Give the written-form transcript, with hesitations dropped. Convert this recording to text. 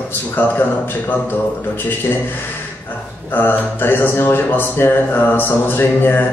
Sluchátka na překlad do češtiny. Tady zaznělo, že vlastně samozřejmě.